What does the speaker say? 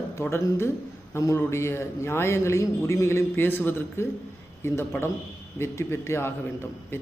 தொடர்ந்து நம்மளுடைய நியாயங்களையும் உரிமைகளையும் பேசுவதற்கு இந்த படம் வெற்றி பெற்றே ஆக வேண்டும்.